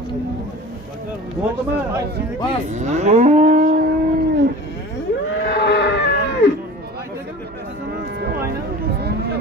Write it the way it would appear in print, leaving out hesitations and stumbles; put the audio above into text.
Bo'ldimi? Bas.